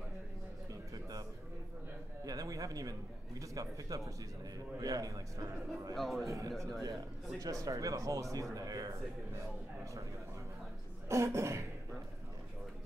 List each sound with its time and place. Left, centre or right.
2.2 s a sound: right
4.7 s a man's voice: right
5.9 s a man's voice: centre
6.2 s cough: right
7.3 s a man's voice: right
11.1 s cough: right